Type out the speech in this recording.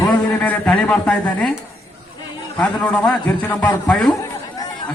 ಮೇಲೆ ದಾಳಿ ಮಾಡ್ತಾ ಇದ್ದಾನೆ. ಕಾದು ನೋಡೋಣ. Jersey number 5.